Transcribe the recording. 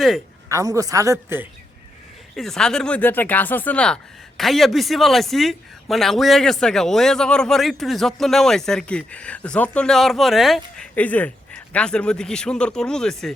আমগো ছাদের তে, এই যে ছাদের মধ্যে একটা গাছ আছে না, খাইয়া বিচি পালাইছি, মানে হয়ে গেছে গা। হয়ে যাওয়ার পরে একটু যত্ন নেওয়া হয়েছে আর কি। যত্ন নেওয়ার পরে এই যে গাছের মধ্যে কি সুন্দর তরমুজ হয়েছে।